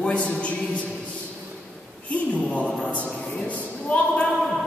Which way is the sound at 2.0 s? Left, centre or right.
Left.